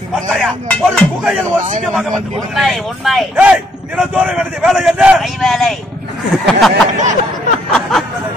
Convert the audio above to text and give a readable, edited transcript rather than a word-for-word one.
பார்த்தாயா, ஒரு குகையில் ஒரு சிங்கமாக வந்து உண்மை உண்மை. ஏய், தினந்தோறும் எனது வேலை என்ன? கை வேலை.